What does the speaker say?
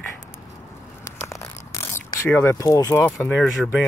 See how that pulls off, and there's your band.